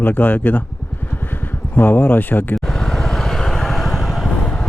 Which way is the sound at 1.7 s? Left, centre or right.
Left.